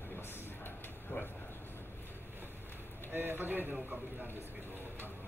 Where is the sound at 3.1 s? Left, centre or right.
Right.